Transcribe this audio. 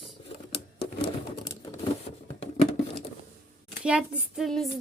Fiyat listemizi.